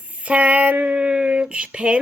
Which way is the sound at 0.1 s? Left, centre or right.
Right.